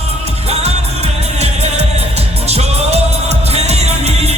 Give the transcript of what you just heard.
하늘에 저 태양이.